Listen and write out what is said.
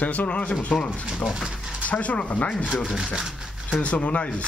戦争の話もそうなんですけど、最初なんかないんですよ、全然。戦争もないです。